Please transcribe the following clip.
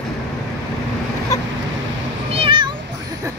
Meow.